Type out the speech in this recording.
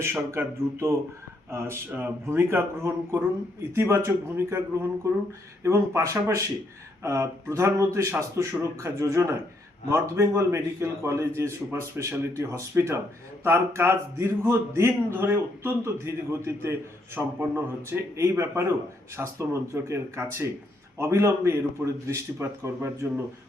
সরকার দ্রুত ভূমিকা গ্রহণ করুন, ইতিবাচক ভূমিকা গ্রহণ করুন এবং পাশাপাশি প্রধানমন্ত্রী স্বাস্থ্য সুরক্ষা যোজনায় নর্থ বেঙ্গল মেডিকেল কলেজে super speciality hospital, তার কাজ দীর্ঘদিন ধরে অত্যন্ত ধীর গতিতে সম্পন্ন হচ্ছে। এই ব্যাপারেও স্বাস্থ্য মন্ত্রকের কাছে অবিলম্বে এর উপরে দৃষ্টিপাত করবার জন্য।